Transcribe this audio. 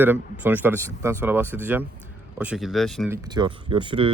Sonuçlar çıktıktan sonra bahsedeceğim. O şekilde şimdilik bitiyor. Görüşürüz.